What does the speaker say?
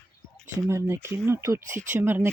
Чимерників. Ну, тут ці чимерники.